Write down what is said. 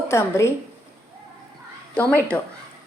ಕೊತ್ತಂಬರಿ, ಟೊಮೆಟೊ.